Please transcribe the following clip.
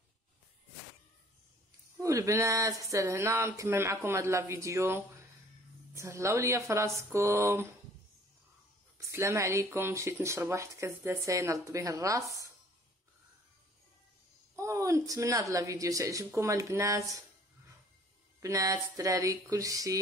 والبنات حتى لهنا نكمل معكم هاد la vidéo. تهلاو ليا فراسكم، السلام عليكم. مشيت نشرب واحد كاس داتاي نرد به الراس، ونتمنى هاد la vidéo تعجبكم البنات، بنات الدراري كلشي.